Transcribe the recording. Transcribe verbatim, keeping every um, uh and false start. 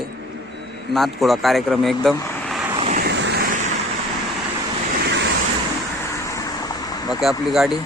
नादखुळा कार्यक्रम एकदम. बाकी आपली गाडी.